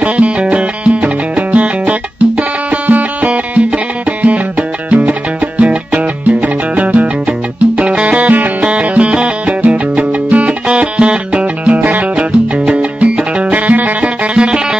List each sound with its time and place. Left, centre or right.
0.0 s music: right
5.9 s music: right; by 14.8 s centre